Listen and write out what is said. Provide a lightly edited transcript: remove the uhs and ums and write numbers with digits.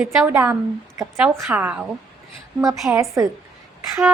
เจ้าดำกับเจ้าขาว เมื่อแพ้ศึก ข้า